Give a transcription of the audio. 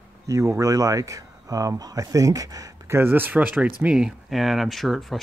You will really like, I think, because this frustrates me, and I'm sure it frustrates.